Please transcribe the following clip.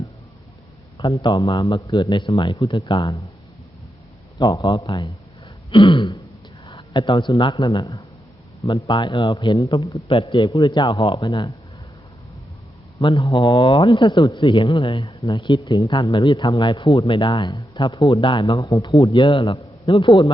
ครั้นต่อมามาเกิดในสมัยพุทธกาล ขออภัย ไอตอนสุนัขนั่นน่ะ มันไปเห็นพระปัจเจกพุทธเจ้าเหาะไปนะ มันหอนซะสุดเสียงเลยนะคิดถึงท่านไม่รู้จะทำไงพูดไม่ได้ถ้าพูดได้มันก็คงพูดเยอะหรอกแล้วมันพูด